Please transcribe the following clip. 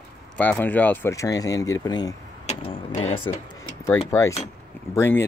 $500 for the trans end to get it put in. Man, that's a great price. Bring me.